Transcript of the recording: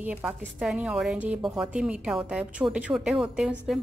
ये पाकिस्तानी ऑरेंज, ये बहुत ही मीठा होता है, छोटे छोटे होते हैं, उसमें।